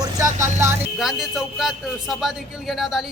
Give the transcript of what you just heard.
मोर्चा काढला आणि गांधी चौकात सभा देखील घेण्यात आली.